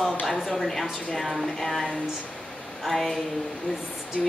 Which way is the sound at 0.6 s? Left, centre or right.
Centre.